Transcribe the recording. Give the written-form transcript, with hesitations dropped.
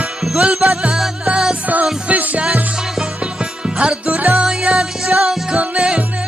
گل بدن دستان فشش، هر دو را یک جا کنه.